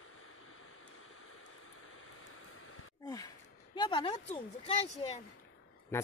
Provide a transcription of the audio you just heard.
哎，要把那个种子盖先。那。